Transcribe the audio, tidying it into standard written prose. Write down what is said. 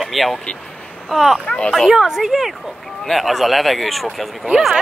Milyen hoki? Ja, az egy jéghoki. Ne, az a levegős hoki, az amikor van az.